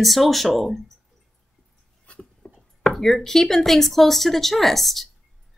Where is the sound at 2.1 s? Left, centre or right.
Left.